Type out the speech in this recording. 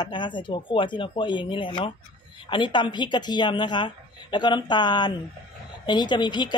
นะคะ ใส่ถั่วคั่วที่เราคั่วเองนี่แหละเนาะ อันนี้ตำพริกกระเทียมนะคะ แล้วก็น้ำตาล ในนี้จะมีพริก